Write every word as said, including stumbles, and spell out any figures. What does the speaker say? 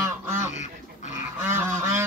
(no speech)